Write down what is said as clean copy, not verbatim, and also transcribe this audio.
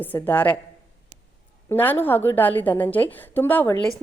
ತಿಳಿಸಿದ್ದಾರೆ. ನಾನು ಹಾಗೂ ಡಾಲಿ ಧನಂಜಯ್ ತುಂಬಾ ಒಳ್ಳೆ.